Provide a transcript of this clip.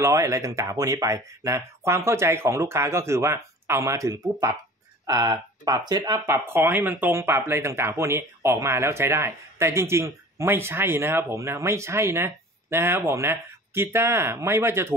500อะไรต่างๆ พวกนี้ไปนะความเข้าใจของลูกค้าก็คือว่าเอามาถึงปุ๊บปรับ setup ปรับคอให้มันตรงปรับอะไรต่างๆ พวกนี้ออกมาแล้วใช้ได้ แต่จริงๆไม่ใช่นะครับผมนะไม่ใช่นะครับผมนะกีตาร์ไม่ว่าจะถูก